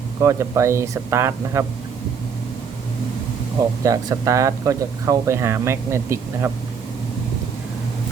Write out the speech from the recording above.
ก็จะไปสตาร์ทนะครับ ออกจากสตาร์ทก็จะเข้าไปหา magnetic นะครับ